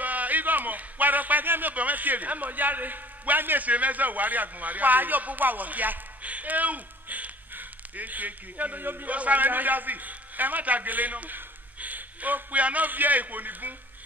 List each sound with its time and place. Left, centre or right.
0.0 s speech: right